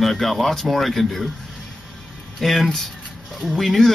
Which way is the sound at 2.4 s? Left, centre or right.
Centre.